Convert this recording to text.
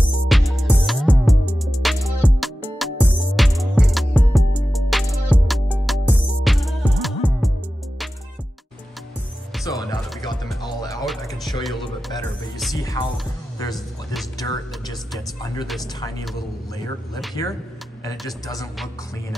So now that we got them all out, I can show you a little bit better, but you see how there's this dirt that just gets under this tiny little layer lip here, and it just doesn't look clean.